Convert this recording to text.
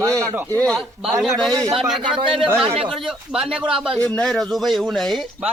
એવું નહીં. બહાર નીકળો તમે, બહાર નીકળજો, બહાર નીકળો આ બાજુ. એમ નહીં રજુભાઈ, એવું નહીં.